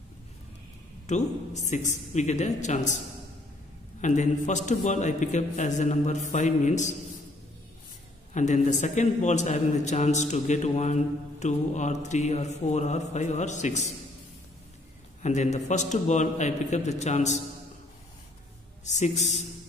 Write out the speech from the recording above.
to 6, we get a chance. And then first ball I pick up as the number 5 means, and then the second balls having the chance to get 1, 2 or 3 or 4 or 5 or 6. And then the first ball I pick up the chance 6.